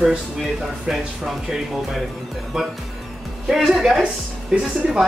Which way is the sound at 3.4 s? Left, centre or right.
Centre.